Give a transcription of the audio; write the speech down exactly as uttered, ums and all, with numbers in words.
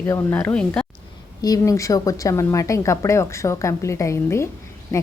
ఉన్నారు. ఇంకా ఈవినింగ్ షోకి వచ్చామన్నమాట. ఇంక అప్పుడే ఒక షో కంప్లీట్ అయింది.